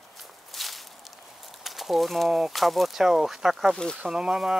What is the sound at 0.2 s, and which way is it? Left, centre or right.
Walk, centre.